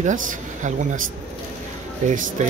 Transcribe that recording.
Algunas.